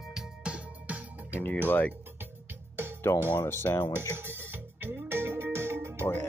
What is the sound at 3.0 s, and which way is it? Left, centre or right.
Speech, left.